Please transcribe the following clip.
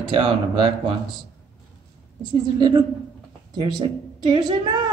Tell on the black ones. This is a little, there's an eye.